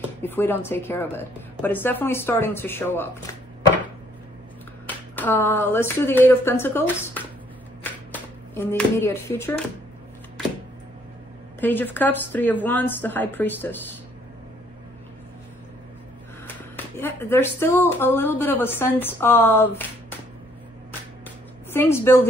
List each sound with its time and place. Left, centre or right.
0.2 s speech: centre
4.8 s speech: centre
7.8 s a sound: centre
11.6 s speech: centre
16.7 s speech: centre
21.7 s speech: centre